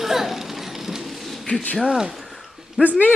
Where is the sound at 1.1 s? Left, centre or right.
Centre.